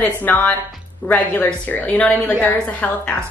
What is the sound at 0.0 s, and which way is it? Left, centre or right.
A woman's voice, left.